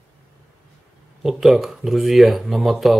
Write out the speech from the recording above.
Вот так, друзья, намотал.